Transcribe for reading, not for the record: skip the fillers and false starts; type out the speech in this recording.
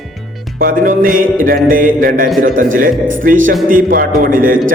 11/2/2025-ലെ സ്ത്രീശക്തി part 1-ലെ.